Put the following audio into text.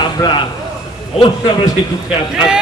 আমরা অবশ্যই আমরা সেই দুঃখে।